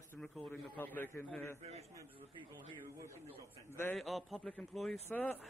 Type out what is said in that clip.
In recording the public in here. Various members of the people here who work in the job centre. They are public employees, sir.